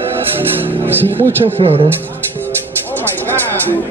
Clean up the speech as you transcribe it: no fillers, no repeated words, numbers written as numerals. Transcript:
Sin mucho floro.